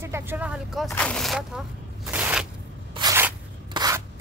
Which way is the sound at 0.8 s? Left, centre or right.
Centre.